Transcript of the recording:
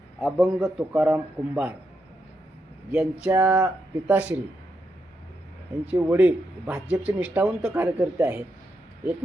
अभंग तुकाराम कुंभार यांच्या पिताश्री, यांचे वडील भाजपचे निष्ठावंत कार्यकर्ते आहेत. एक.